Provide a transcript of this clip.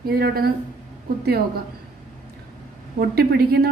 ഇതിലോട്ടൊന്ന് കുത്തി നോക്കാം. ഒട്ടിപ്പിടിക്കുന്ന.